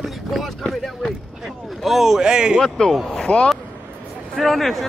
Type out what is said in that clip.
Many cars coming that way. Oh, hey. What the fuck? Sit on this.